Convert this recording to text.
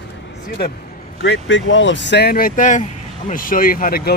See the great big wall of sand right there? I'm gonna show you how to go